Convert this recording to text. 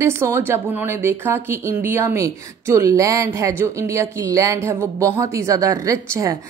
They saw, जब उन्होंने देखा कि इंडिया में जो लैंड है, जो इंडिया की लैंड है, वो बहुत ही ज़्यादा रिच है।